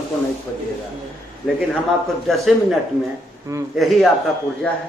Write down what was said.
को नहीं खोजिएगा, लेकिन हम आपको 10 मिनट में यही आपका पुर्जा है।